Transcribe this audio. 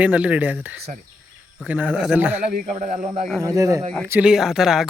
ನಲ್ಲಿ ರೆಡಿ ಆಗುತ್ತೆ. ಸರಿ. ಓಕೆನಾ? ಅದೆಲ್ಲ ಎಲ್ಲ ವೀಕ್ ಆಗ್ಬಿಡೋದು ಅಲ್ಲೊಂದಾಗಿ. ಅದೇ, ಆ್ಯಕ್ಚುಲಿ ಆ ಥರ.